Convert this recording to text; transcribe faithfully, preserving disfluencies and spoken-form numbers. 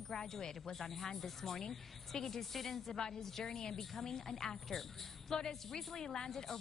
Graduate was on hand this morning, speaking to students about his journey and becoming an actor. Flores recently landed a